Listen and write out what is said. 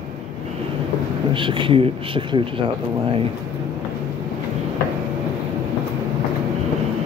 Very secluded out the way.